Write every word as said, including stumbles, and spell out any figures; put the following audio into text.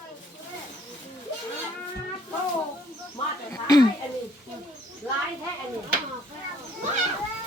โอ้มาแต่ท้ายอันนี้ ลายแท้อันนี้.